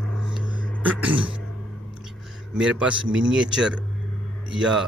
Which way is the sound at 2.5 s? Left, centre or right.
Centre.